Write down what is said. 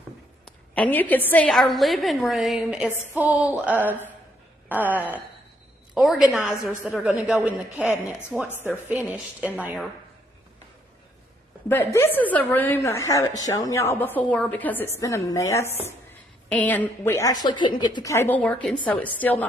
And you can see our living room is full of organizers that are going to go in the cabinets once they're finished in there. But this is a room that I haven't shown y'all before because it's been a mess. And we actually couldn't get the cable working, so it's still not.